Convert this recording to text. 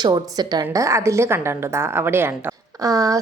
Shorts ഇട്ടുണ്ട്, അതിൽ കണ്ടിട്ടുണ്ട്. അവിടെയാണ് കേട്ടോ.